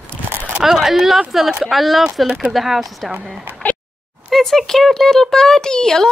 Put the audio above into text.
Oh, I love the look. I love the look of the houses down here. It's a cute little birdie. I